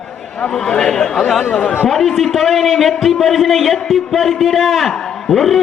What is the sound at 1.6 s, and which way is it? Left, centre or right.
Speech, left.